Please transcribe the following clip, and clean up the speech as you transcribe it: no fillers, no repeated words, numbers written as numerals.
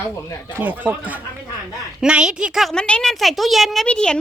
ผมเนี่ยจะ เนี่ยครบ ทำไม่ทานได้ ไหนที่เขามันไอ้นั่นใส่ตู้เย็นไงพี่เถียน